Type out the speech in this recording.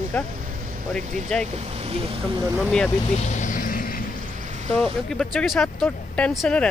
इनका, और एक जीजा, एक ये, हम दोनों मियाँ बीबी। तो क्योंकि बच्चों के साथ तो टेंशन।